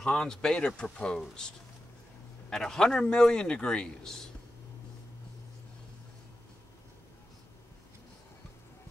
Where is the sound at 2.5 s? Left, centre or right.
Centre.